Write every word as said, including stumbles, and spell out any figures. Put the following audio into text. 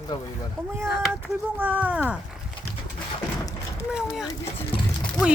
어머야, 털봉아. 어머야, 어머야. 어머.